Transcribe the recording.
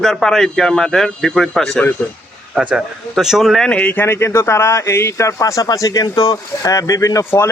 পাড়া ঈদগাহ মাঠের বিপরীত পাশে। আচ্ছা, তো শুনলেন এইখানে কিন্তু তারা এইটার পাশাপাশি কিন্তু বিভিন্ন ফল।